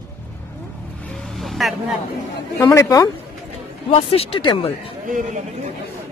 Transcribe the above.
നമ്മളിപ്പം വസിഷ്ഠ ടെമ്പിൾ.